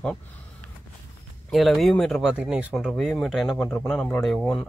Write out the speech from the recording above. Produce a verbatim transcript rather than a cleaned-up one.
இதில் view metre பார்த்துக்கிட்டே use பண்ணுறோம். வியூ மீட்டர் என்ன பண்ணுறப்போனா நம்மளுடைய ஓன்.